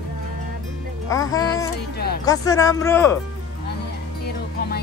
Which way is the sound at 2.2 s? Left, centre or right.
Centre.